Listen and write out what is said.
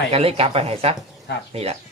ก็เลยกลับไปให้ซะ ครับ นี่แหละ